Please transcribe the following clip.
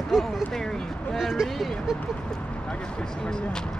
Oo, Terry. Terry.